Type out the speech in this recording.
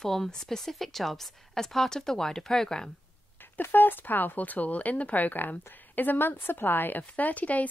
Perform specific jobs as part of the wider programme. The first powerful tool in the programme is a month's supply of 30 days.